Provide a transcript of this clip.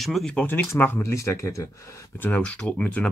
Geschmückt, ich brauchte nichts machen mit Lichterkette. Mit so einer